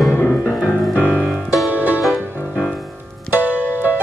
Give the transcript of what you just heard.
(no speech)